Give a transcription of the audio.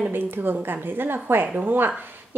Bình thường cảm thấy rất là khỏe đúng không ạ?